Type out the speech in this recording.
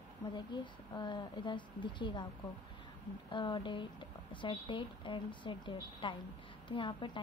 मतलब कि इधर दिखेगा आपको date, set date and set date time। तो यहाँ पर टाइम।